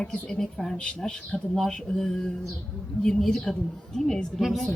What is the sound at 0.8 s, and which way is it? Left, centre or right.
Speech, left.